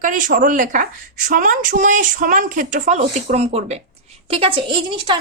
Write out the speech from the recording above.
সরলরেখা সমান সময়ে সমান ক্ষেত্রফল অতিক্রম করবে। ঠিক আছে, এই জিনিসটা।